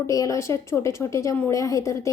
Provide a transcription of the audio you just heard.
याला अशा छोटे छोटे ज्या मुळ्या आहेत तर ते.